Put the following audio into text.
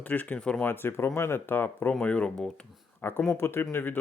Трішки інформації про мене та про мою роботу. А кому потрібне відео.